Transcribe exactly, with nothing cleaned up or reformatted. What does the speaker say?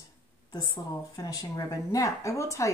This little finishing ribbon. Now, I will tell you,